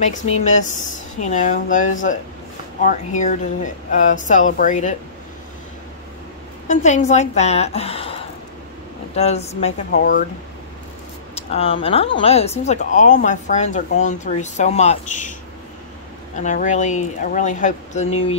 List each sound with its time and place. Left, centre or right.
0.0 s speech: left
6.7 s speech: left
11.3 s speech: left
16.3 s speech: left